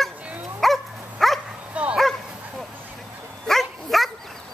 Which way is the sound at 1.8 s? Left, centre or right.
Right.